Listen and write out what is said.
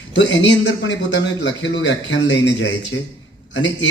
તો એની અંદર પણ એ પોતાનું એક લખેલું વ્યાખ્યાન લઈને જાય છે અને એ.